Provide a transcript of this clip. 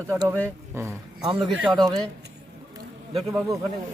চাট হবে, আমলকি চাট হবে। ডক্টর বাবু ওখানে।